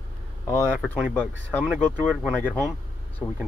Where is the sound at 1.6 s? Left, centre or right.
Centre.